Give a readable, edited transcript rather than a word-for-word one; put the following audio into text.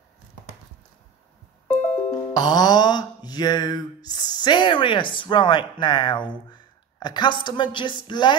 Are you serious right now? A customer just left.